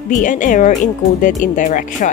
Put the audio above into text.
Be an error in coded indirection.